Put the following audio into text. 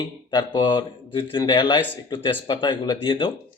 তারপর 2-3টা এলাচ, একটু তেজপাতা, এগুলো দিয়ে দাও।